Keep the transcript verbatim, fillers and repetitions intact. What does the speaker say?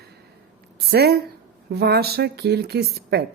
Це ваша кількість петель.